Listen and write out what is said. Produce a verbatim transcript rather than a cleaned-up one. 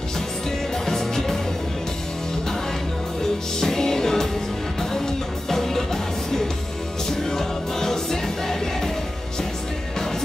She's still out to get me. I know that she knows I'm not under her skin. True or false it may be, she's still out to